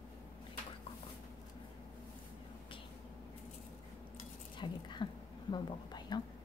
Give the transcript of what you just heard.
아이고, 이렇게 자기가 한번 먹어봐요.